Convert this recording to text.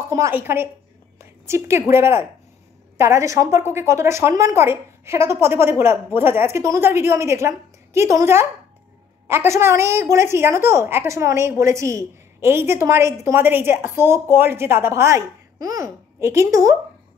তকমা এইখানে চিপকে ঘুরে বেড়ায়, তারা যে সম্পর্ককে কতটা সম্মান করে সেটা তো পদে পদে বোঝা যায়। আজকে তনুজার ভিডিও আমি দেখলাম, কি তনুজা, একটা সময় অনেক বলেছি জানো তো, একটা সময় অনেক বলেছি, এই যে তোমাদের এই যে সো কল্ড যে দাদা ভাই, এ কিন্তু